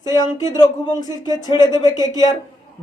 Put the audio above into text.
সেই অঙ্কিত রঘুবংশীকে ছেড়ে দেবে কেকেআর।